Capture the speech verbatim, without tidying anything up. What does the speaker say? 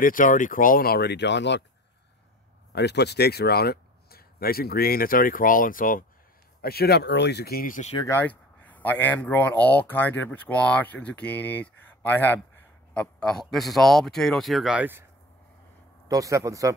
It's already crawling already, John. Look. I just put stakes around it. Nice and green. It's already crawling, so I should have early zucchinis this year, guys. I am growing all kinds of different squash and zucchinis. I have, a, a, this is all potatoes here, guys. Don't step on the sun.